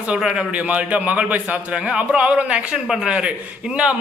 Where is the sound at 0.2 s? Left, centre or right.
Centre.